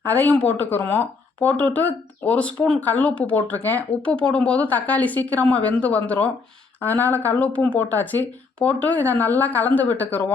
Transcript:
அதையும் போட்டுக்கிறோம். போட்டுட்டு ஒரு ஸ்பூன் கல் உப்பு போட்டிருக்கேன். உப்பு போடும்போது தக்காளி சீக்கிரமாக வெந்து வந்துடும். அதனால் கல் உப்பும் போட்டாச்சு. போட்டு இதை நல்லா கலந்து விட்டுக்கிருவோம்.